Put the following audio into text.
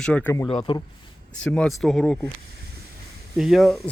Акумулятор 17-го року. І я